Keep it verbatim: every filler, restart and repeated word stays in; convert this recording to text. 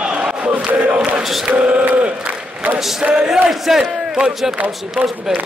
Manchester, Manchester United, Butcher, Bossy, Busby.